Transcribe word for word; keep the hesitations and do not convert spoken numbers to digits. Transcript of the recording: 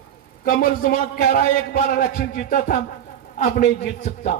कमर जमान कायरा एक बार इलेक्शन जीता था, अब नहीं जीत सकता।